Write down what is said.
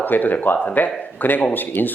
구해도 될 것 같은데 근의 공식 인수.